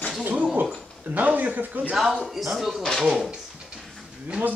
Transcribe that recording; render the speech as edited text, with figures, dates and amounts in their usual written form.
2 o'clock. Now you have concert? Now it's 2 o'clock. Oh, we must.